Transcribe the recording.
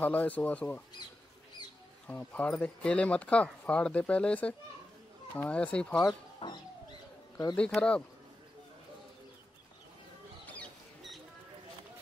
खा ला सुबह सुबह। हाँ फाड़ दे, केले मत खा, फाड़ दे पहले इसे। हाँ ऐसे ही फाड़, कर दी खराब।